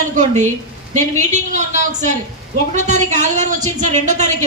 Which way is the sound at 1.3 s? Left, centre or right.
Right.